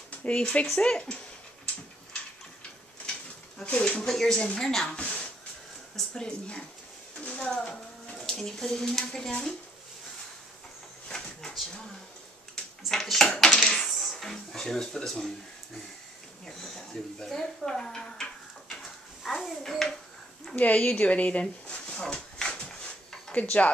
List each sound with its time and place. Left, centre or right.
0.2 s speech: left
3.6 s speech: left
4.0 s speech: centre
7.2 s a sound: left
8.4 s speech: centre
11.1 s a sound: centre
12.8 s speech: centre
13.3 s a sound: centre
14.2 s speech: centre
16.4 s speech: centre
17.2 s dishes: centre
20.5 s speech: left
21.9 s dog: centre
23.3 s speech: left